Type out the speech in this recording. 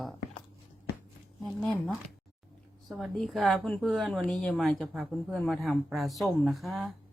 แน่นๆเนาะ สวัสดีค่ะเพื่อนๆ วันนี้ยายมายจะพาเพื่อนๆมาทำปลาส้มนะคะ